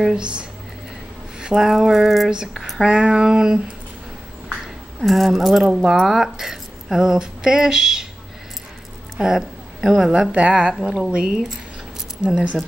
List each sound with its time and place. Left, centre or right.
0.1 s speech: centre
2.8 s speech: centre
5.0 s speech: centre
5.7 s speech: centre
5.9 s speech: centre
9.2 s a woman's voice: centre
10.1 s speech: right